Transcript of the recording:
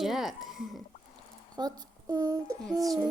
Hat. Evet.